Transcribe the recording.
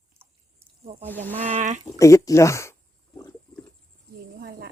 บอกว่าอย่ามา ติดแล้ว ยืนอยู่หั่นละ